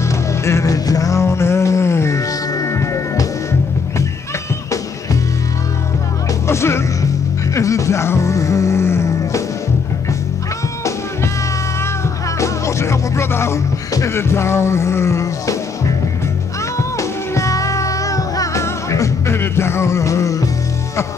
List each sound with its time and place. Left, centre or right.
0.5 s music: left
6.4 s music: left
12.4 s music: left
17.3 s music: left